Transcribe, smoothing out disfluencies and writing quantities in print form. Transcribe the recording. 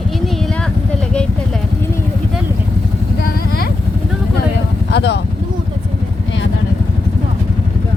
ഈ നീല ഇതല്ലേ, ഗേറ്റ് അല്ലേ? ഈ നീല ഇതല്ലേ? ഇതാണ്. ഇതിന്റെ ഉള്ളിൽ കൂടെ. അതോ? ഇത് മൂത്തച്ഛന്റെ. അതാണ്.